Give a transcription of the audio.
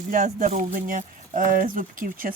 Для оздоровлення зубків.